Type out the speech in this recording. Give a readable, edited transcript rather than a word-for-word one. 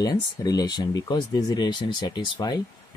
Relation, because this relation satisfy.